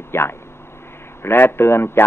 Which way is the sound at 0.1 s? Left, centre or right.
Left.